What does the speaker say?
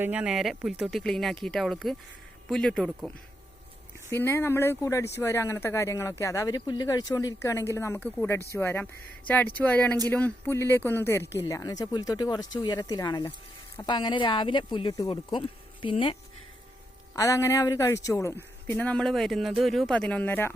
കഴിഞ്ഞാൽ നേരെ പുൽത്തൊട്ടി ക്ലീൻ ആക്കിയിട്ട് അവൾക്ക് പുല്ലിട്ട് കൊടുക്കും. പിന്നെ നമ്മൾ കൂടടിച്ചു വാരാം, അങ്ങനത്തെ കാര്യങ്ങളൊക്കെ. അത് അവർ പുല്ല് കഴിച്ചുകൊണ്ടിരിക്കുകയാണെങ്കിൽ നമുക്ക് കൂടടിച്ചു വാരാം. പക്ഷെ അടിച്ചു വാരുകയാണെങ്കിലും പുല്ലിലേക്കൊന്നും തെറിക്കില്ല. എന്ന് വെച്ചാൽ പുൽത്തൊട്ടി കുറച്ച് ഉയരത്തിലാണല്ലോ. അപ്പോൾ അങ്ങനെ രാവിലെ പുല്ലിട്ട് കൊടുക്കും. പിന്നെ അതങ്ങനെ അവർ കഴിച്ചോളും. പിന്നെ നമ്മൾ വരുന്നത് ഒരു 11:30.